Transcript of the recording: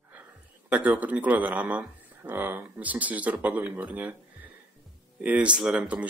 Tak jo, první kolo je za náma. Myslím si, že to dopadlo výborně. I vzhledem tomu,